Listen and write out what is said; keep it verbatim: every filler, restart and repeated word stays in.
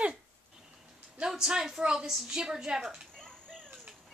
No time for all this jibber jabber.